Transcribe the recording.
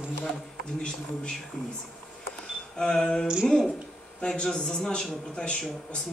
Головувань дільничних виборчих комісій. Ну, так як вже зазначили про те, що основ.